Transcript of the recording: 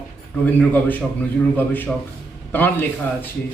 রবীন্দ্র গবেষক, নজরুল গবেষক, তাঁর লেখা আছে।